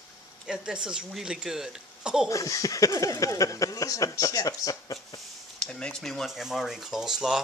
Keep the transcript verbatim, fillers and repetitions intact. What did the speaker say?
Yeah, this is really good. Oh. I need some chips. It makes me want M R E coleslaw.